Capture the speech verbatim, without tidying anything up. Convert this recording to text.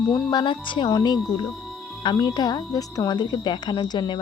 বোন বানাচ্ছে অনেকগুলো, আমি এটা জাস্ট তোমাদেরকে দেখানোর জন্যে।